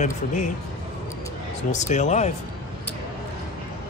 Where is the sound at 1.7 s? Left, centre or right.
Left.